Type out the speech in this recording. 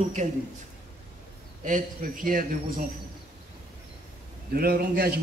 Aucun doute être fiers de vos enfants, de leur engagement.